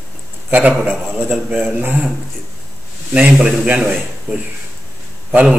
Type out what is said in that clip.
Katapuṯaku, alatjiḻpa name-pala tjungu anyway, because palulanguṟu.